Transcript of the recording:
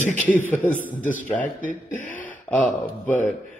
To keep us distracted. But